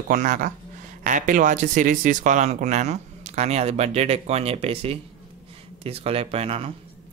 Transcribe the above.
కొన్నాక Apple watch series తీసుకోవాలనుకున్నాను, కానీ అది బడ్జెట్ ఎక్కువ అని చెప్పేసి తీసుకోలేకపోయినాను.